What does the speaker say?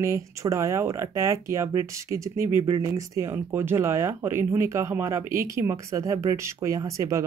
ने छुड़ाया और अटैक किया, ब्रिटिश की जितनी भी बिल्डिंग्स थे उनको जलाया और इन्होंने कहा हमारा अब एक ही मकसद है, ब्रिटिश को यहाँ से भगा।